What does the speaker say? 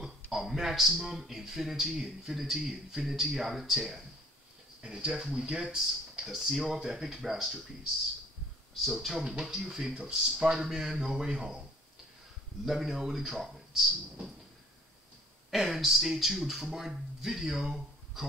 A maximum infinity, infinity, infinity out of 10. And it definitely gets the seal of epic masterpiece. So tell me, what do you think of Spider-Man No Way Home? Let me know in the comments. And stay tuned for my video.